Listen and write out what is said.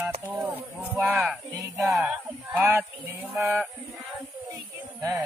1, 2, 3, 4, 5.